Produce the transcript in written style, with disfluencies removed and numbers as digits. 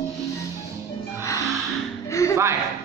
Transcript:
Five.